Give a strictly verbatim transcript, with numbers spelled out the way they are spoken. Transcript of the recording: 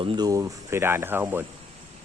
ผมดูเพดานนะครับข้างบน